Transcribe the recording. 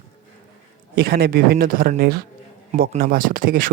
এখানে বিভিন্ন ধরনের বকনা বাছুর থেকে।